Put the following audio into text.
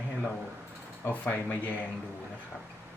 ให้เราเอาไฟมาแยงดูนะครับ